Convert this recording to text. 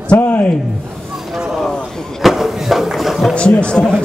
Time. Cheers.